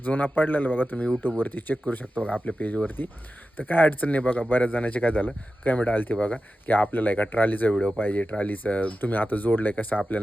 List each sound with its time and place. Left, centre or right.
0.0 s speech: left
7.7 s speech: centre
7.9 s speech: left